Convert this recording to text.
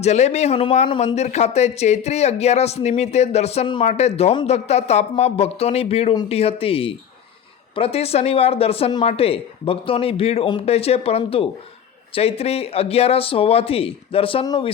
જલેબી હનુમાન મંદિર ખાતે ચૈત્રી અગિયારસ નિમિત્તે દર્શન માટે ધોમધખતા તાપમાં ભક્તોની ભીડ ઉમટી હતી. પ્રતિ શનિવાર દર્શન માટે ભક્તોની ભીડ ઉમટે છે, પરંતુ ચૈત્રી અગિયારસ હોવાથી દર્શનનું.